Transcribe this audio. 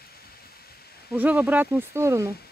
Уже в обратную сторону.